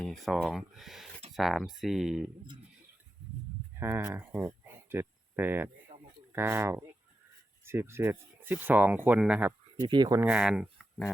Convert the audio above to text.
สอง สาม สี่ ห้า หก เจ็ด แปด เก้า 10 11 12 คนนะครับ พี่ๆคนงานนะ